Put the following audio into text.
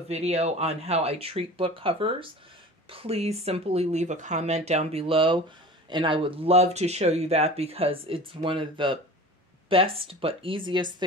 Video on how I treat book covers, please simply leave a comment down below, and I would love to show you that because it's one of the best but easiest